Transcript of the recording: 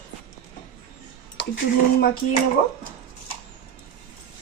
একটু নুন মাখিয়ে নেব।